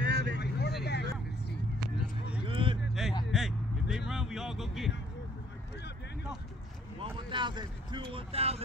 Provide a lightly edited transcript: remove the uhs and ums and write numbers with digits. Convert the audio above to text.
Good. Hey, hey, if they run, we all go get it. 1 1,000, 2 1,000.